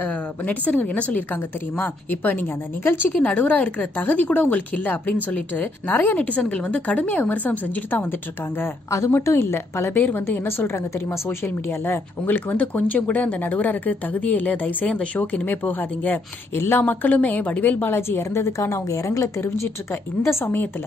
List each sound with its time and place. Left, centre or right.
0.0 s a woman's voice: left
6.1 s a woman's voice: left
9.2 s a woman's voice: left
9.9 s a woman's voice: left
11.2 s a woman's voice: left
16.5 s a woman's voice: left
16.8 s a woman's voice: left
17.9 s a woman's voice: left
18.2 s a woman's voice: left